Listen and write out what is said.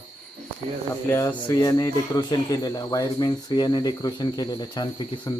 आपल्या सुयाने डेकोरेशन केलेलं, wireman सुयाने decoration केलेलं छानपैकी सुंदर.